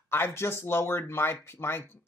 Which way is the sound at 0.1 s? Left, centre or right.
Left.